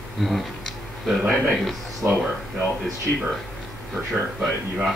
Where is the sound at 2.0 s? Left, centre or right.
Right.